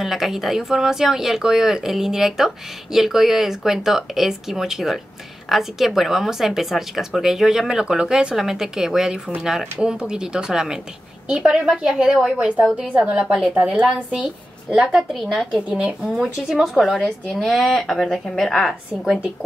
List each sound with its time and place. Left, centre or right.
0.0 s a woman's voice: centre